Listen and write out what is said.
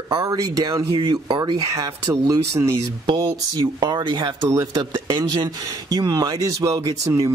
Already down here, you already have to loosen these bolts, you already have to lift up the engine. You might as well get some new